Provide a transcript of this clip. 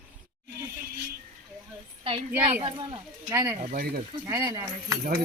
या, या. नाही नाही नाही नाही नाही नाही.